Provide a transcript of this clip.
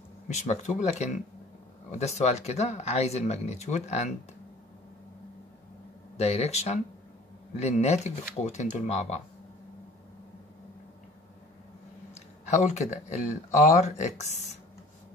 مش مكتوب، لكن ده السؤال كده، عايز ال magnitude and direction للناتج القوتين دول مع بعض. هقول كده ال Rx.